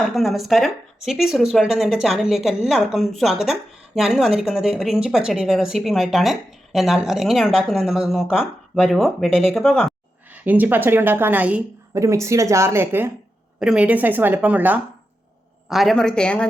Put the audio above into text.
എല്ലാവർക്കും നമസ്കാരം. CP Suru's world എന്ന എന്റെ ചാനലിലേക്ക് എല്ലാവർക്കും സ്വാഗതം. ഞാനിന്ന് വന്നിരിക്കുന്നത് ഒരു ഇഞ്ചി പച്ചടിയുടെ റെസിപ്പിയുമായിട്ടാണ്. എന്നാൽ അതെങ്ങനെയാണ് ഉണ്ടാക്കുന്നതെന്ന് നമുക്ക് നോക്കാം. വരുമോ, വീഡിയോയിലേക്ക് പോകാം. ഇഞ്ചി പച്ചടി ഉണ്ടാക്കാനായി ഒരു മിക്സിയുടെ ജാറിലേക്ക് ഒരു മീഡിയം സൈസ് വലുപ്പമുള്ള അരമുറി തേങ്ങ.